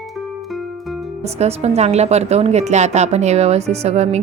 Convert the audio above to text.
खसखस पण चांगल्या परतवून घेतल्या. आता आपण हे व्यवस्थित सगळं मिक्स.